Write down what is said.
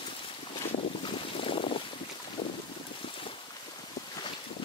(no speech)